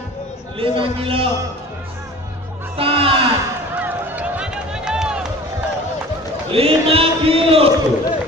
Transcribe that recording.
5 kilo. Start. 5 kilo.